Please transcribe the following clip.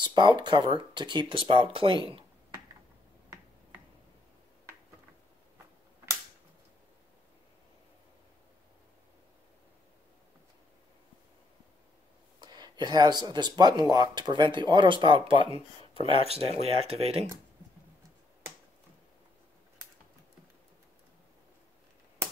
Spout cover to keep the spout clean. It has this button lock to prevent the AutoSpout button from accidentally activating.